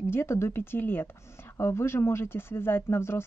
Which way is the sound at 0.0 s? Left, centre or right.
Left.